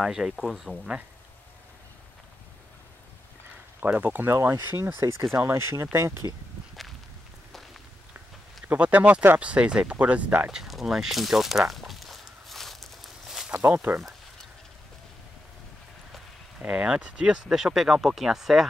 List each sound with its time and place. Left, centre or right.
0.0 s speech: centre
3.8 s speech: right
4.3 s speech: right
8.7 s speech: right
9.4 s speech: centre
10.5 s a sound: centre
13.5 s speech: right
16.6 s speech: centre